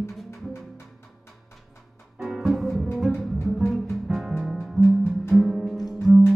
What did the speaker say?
(no speech)